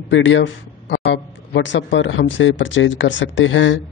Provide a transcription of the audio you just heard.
PDF आप WhatsApp पर हमसे परचेज कर सकते हैं।